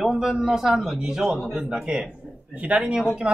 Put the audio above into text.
4分の3の2乗の分だけ左に動きます。